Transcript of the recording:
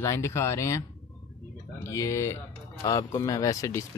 Design दिखा रहे हैं। ये आपको मैं वैसे डिस्प्ले।